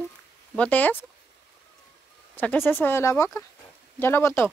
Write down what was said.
Bote eso. Sáquese eso de la boca. Ya lo botó.